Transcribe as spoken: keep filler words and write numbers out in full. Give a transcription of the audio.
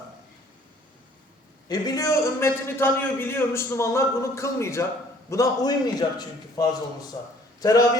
E biliyor, ümmetini tanıyor, biliyor Müslümanlar bunu kılmayacak. Buna uymayacak çünkü farz olursa. Teravih.